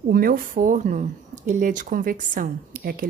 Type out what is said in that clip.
O meu forno, ele é de convecção, é aquele